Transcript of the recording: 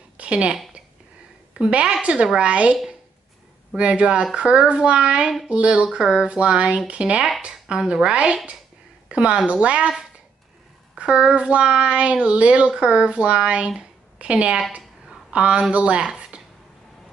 Connect. Come back to the right. We're going to draw a curved line, little curved line, connect on the right. Come on the left, curved line, little curved line, connect on the left.